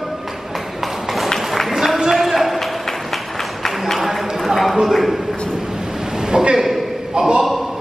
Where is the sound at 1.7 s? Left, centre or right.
Centre.